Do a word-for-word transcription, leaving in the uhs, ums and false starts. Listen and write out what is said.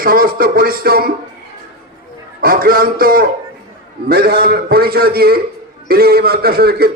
সমস্ত পরিশ্রম, অক্লান্ত মেধার পরিচয় দিয়ে ইনি এই মাদ্রাসাকে।